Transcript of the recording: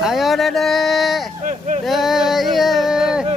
Ayo Dede. Dede, iya.